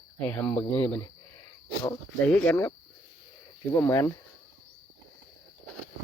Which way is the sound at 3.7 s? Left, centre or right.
Centre.